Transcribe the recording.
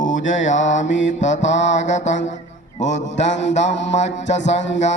Pūjayāmi tathāgataṃ buddhaṃ dhammañca saṅghaṃ.